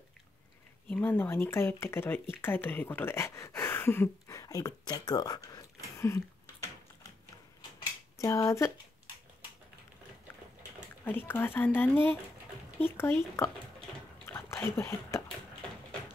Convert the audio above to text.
今のは2回言ったけど1回ということで。はい、ぶっちゃく。上手。お利口さんだね。いい子いい子。あ、だいぶ減った。